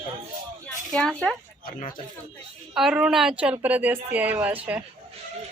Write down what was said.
ક્યાં છે? અરુણાચલ. અરુણાચલ પ્રદેશથી આવ્યા છે.